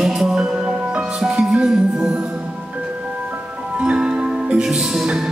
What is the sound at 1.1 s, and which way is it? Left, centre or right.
Music, centre.